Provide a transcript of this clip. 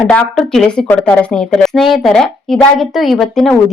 Doctor ತಿಳಿಸಿಕೊಡ್ತಾರೆ ಸ್ನೇಹಿತರೆ. ಸ್ನೇಹಿತರೆ, ಇದಾಗಿತ್ತು ಇವತ್ತಿನ.